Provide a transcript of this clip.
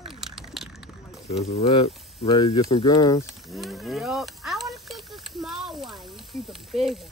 So it's a wrap. Ready to get some guns? Mm-hmm. Yup. I want to shoot the small one. Shoot the big one.